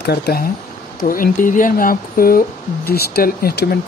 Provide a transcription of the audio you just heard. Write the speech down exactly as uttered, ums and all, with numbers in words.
करते हैं तो इंटीरियर में आपको डिजिटल इंस्ट्रूमेंट।